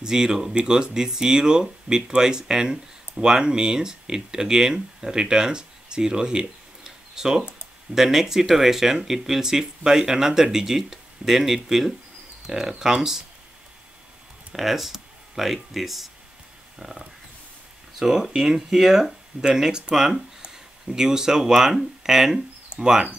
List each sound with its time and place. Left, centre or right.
0.0 s speech: centre
14.5 s speech: centre
16.7 s a sound: centre
17.9 s speech: centre
18.3 s speech: right
18.7 s speech: centre